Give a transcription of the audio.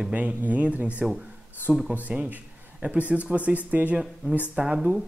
Bem e entre em seu subconsciente, é preciso que você esteja em um estado.